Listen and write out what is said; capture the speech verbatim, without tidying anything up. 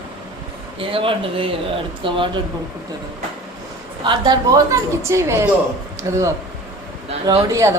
ఏమంటారు, అడుగుతా వాడు పడుకుంటాడు. ఆ దాని భోజనానికి ఇచ్చేవే. అదిగో రౌడీ అది.